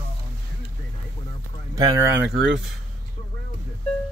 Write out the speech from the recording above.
Panoramic roof.